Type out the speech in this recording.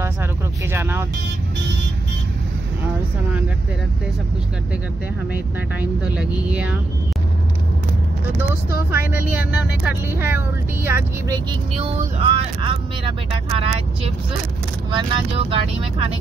थोड़ा सा रुक रुक के जाना और सामान रखते रखते सब कुछ करते करते हमें इतना टाइम तो लग ही गया। तो दोस्तों फाइनली अर्नव ने कर ली है उल्टी, आज की ब्रेकिंग न्यूज़। और अब मेरा बेटा खा रहा है चिप्स, वरना जो गाड़ी में खाने।